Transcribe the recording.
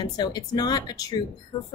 And so it's not a true